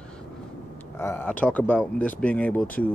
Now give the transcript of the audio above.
I talk about this being able to